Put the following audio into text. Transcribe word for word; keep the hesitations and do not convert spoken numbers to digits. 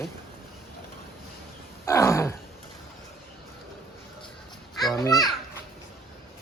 তো আমি।